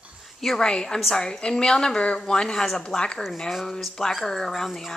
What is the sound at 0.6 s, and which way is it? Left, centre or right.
A woman's voice, centre.